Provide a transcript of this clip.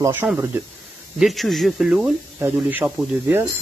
La chambre 2. دير jeu في الأول هادو les chapeaux de bielle.